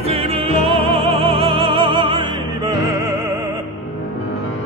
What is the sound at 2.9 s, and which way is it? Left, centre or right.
Opera, centre.